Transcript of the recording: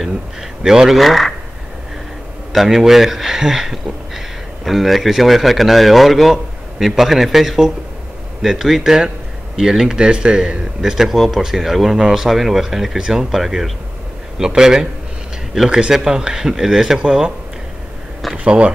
De Orgo. También voy a dejar en la descripción voy a dejar el canal de Orgo, mi página de Facebook, de Twitter y el link de este juego por si algunos no lo saben, lo voy a dejar en la descripción para que lo prueben. Y los que sepan de este juego, por favor.